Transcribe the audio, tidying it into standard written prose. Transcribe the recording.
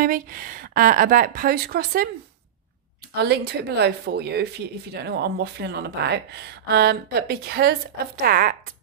Maybe about postcrossing. I'll link to it below for you if you don't know what I'm waffling on about. But because of that,